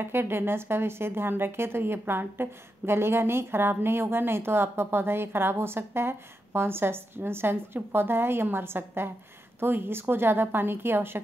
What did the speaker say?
रखें, ड्रेनेज का विशेष ध्यान रखें तो ये प्लांट गलेगा नहीं, ख़राब नहीं होगा, नहीं तो आपका पौधा ये ख़राब हो सकता है। बहुत सेंसिटिव पौधा है, ये मर सकता है। तो इसको ज़्यादा पानी की आवश्यकता।